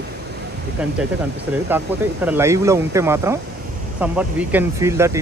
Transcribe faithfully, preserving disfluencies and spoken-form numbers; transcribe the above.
ఇక్కడ నుంచి అయితే కనిపిస్తలేదు. కాకపోతే ఇక్కడ లైవ్లో ఉంటే మాత్రం somewhat we can feel that.